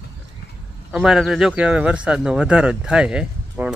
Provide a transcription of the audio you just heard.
અમારે તો જો કે હવે વરસાદનો વધારો જ થાય છે, પણ.